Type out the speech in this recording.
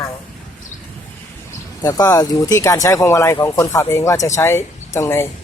แต่ก็อยู่ที่การใช้พวงมาลัยของคนขับเองว่าจะใช้ตรงไหน